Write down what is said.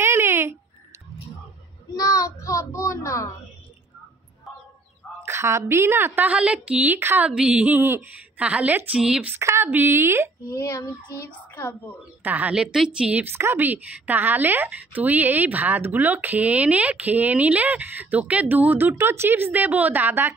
নে। না, খাবো না। খাবি না? তাহলে কি খাবি? তাহলে চিপস খাবি? হ্যাঁ, আমি চিপস খাবো। তাহলে তুই চিপস খাবি? তাহলে তুই এই ভাতগুলো খেয়ে নে, খেয়ে নিলে তোকে দুটো চিপস দেবো দাদা।